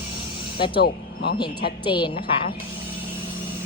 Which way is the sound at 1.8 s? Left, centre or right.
Left.